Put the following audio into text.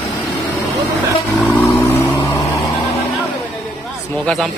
Semoga sampai.